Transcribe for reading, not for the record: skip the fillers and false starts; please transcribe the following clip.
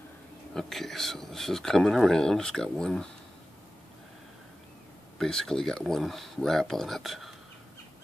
Okay, so this is coming around. It's got one, basically got one wrap on it.